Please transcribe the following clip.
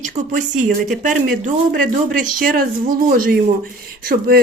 Посіяли. Тепер ми добре-добре ще раз зволожуємо, щоб